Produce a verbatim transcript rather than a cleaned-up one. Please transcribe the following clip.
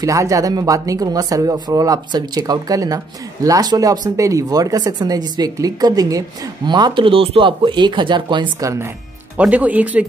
फिलहाल ज़्यादा मैं बात नहीं करूंगा, सर्वे ऑफ ऑल आप सभी चेकआउट कर लेना। लास्ट वाले ऑप्शन पे रिवॉर्ड का सेक्शन है जिसपे क्लिक कर देंगे। मात्र दोस्तों आपको एक हज़ार कॉइन्स करना है। और देखो एक सौ।